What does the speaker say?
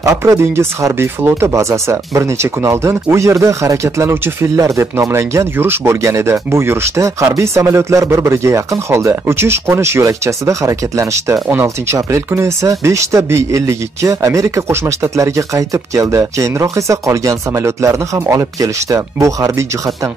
Apra dengiz harbiy floti bazasi. Bir necha kun oldin u yerda harakatlanuvchi fillar deb nomlangan yurish bo'lgan edi. Bu yurishda harbiy samolyotlar bir-biriga yaqin holda uchish-qo'nish yo'lakchasida harakatlanishdi. 16-aprel kuni esa 5 ta B-52 Amerika Qo'shma Shtatlariga qaytib keldi. Keyinroq esa qolgan samolyotlarni ham olib kelishdi. Bu harbiy jihatdan.